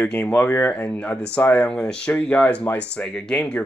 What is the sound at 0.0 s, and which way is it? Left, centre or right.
Speech, left.